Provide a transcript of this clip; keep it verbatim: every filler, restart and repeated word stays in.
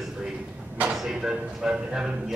I may say, but, but haven't yet.